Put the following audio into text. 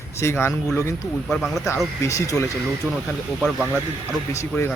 সেই গানগুলো কিন্তু ওপার বাংলাতে আরও বেশি চলেছে। লোকজন ওখানে ওপার বাংলাতে আরও বেশি করে গান।